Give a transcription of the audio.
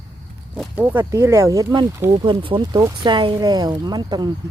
ปกติแล้วเห็ดมันปูเพิ่นฝนตกใส่แล้ว มันต้อง